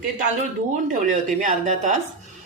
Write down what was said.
ते तांदूळ धुवून ठेवले होते मी अर्धा तास.